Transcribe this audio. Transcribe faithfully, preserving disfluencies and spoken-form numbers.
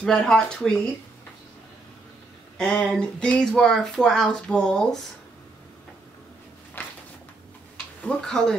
Red Heart Tweed. And these were four ounce balls. What color